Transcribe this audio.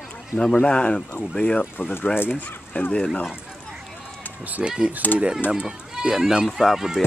Number 9 will be up for the Dragons, and then let's see, I can't see that number. Yeah, number 5 will be